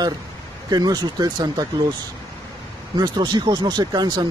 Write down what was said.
Que no es usted Santa Claus. Nuestros hijos no se cansan.